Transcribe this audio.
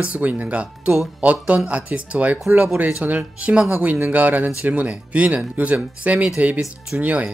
쓰고 있는가, 또 어떤 아티스트와의 콜라보레이션을 희망하고 있는가 라는 질문에 뷔는 요즘 세미 데이비스 주니어의